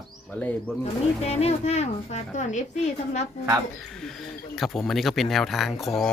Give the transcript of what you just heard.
มาเลยบ่มี ก็มีแต่แนวทางฝากตอน FC สำหรับผู้ ครับ ครับผมอันนี้ก็เป็นแนวทางของ